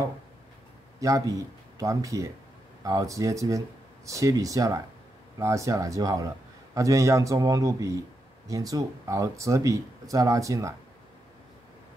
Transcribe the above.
压笔短撇，然后直接这边切笔下来，拉下来就好了。那这边一样，中锋入笔停住，然后折笔再拉进来。